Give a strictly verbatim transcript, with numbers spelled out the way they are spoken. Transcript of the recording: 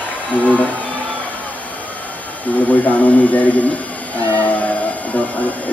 നിങ്ങളുടെ നിങ്ങൾ പോയി കാണുമെന്ന് വിചാരിക്കുന്നു. ആ, അത് അത്.